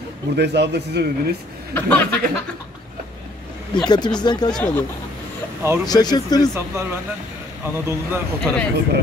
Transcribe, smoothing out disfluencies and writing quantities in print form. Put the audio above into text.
Burada hesabı da siz ödediniz. Dikkatimizden kaçmadı. Avrupa yakasında Şaşırttınız. hesaplar benden, Anadolu'da o tarafa.